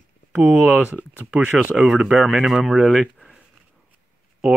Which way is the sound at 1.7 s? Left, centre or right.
Centre.